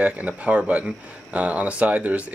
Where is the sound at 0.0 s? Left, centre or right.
Centre.